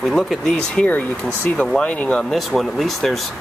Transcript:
If we look at these here, you can see the lining on this one. At least there's